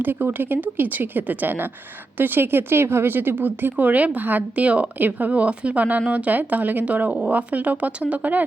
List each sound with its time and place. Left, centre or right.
0.0 s speech: right